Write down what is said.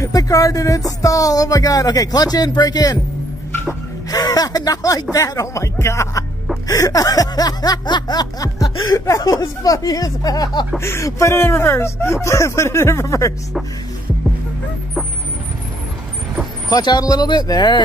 The car didn't stall. Oh my God. Okay, clutch in, brake in. Not like that. Oh my God. That was funny as hell. Put it in reverse. Put it in reverse. Clutch out a little bit. There.